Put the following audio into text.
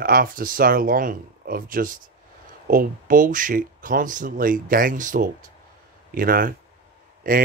After so long of just all bullshit, constantly gang stalked, you know.